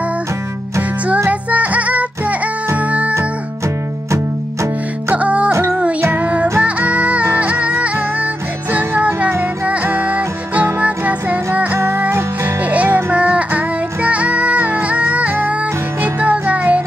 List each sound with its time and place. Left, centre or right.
1.3 s music: right
3.2 s music: right
5.1 s music: right
12.1 s music: right
12.6 s music: right